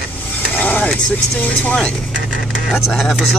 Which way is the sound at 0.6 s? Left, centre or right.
Left.